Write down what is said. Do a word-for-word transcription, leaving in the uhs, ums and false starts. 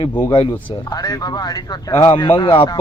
भोगायलो sir. अरे बाबा, अडीच वर्ष. हा, मग आपण.